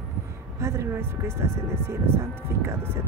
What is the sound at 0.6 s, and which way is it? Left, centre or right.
Speech, right.